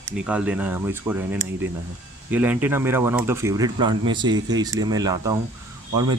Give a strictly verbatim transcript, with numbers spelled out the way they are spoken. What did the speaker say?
निकाल देना है, हमें इसको रहने नहीं देना है। ये लेंटेना मेरा one of the favourite plant में से एक है, इसलिए मैं लाता हूँ और मैं।